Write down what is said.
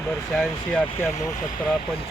Number 869817.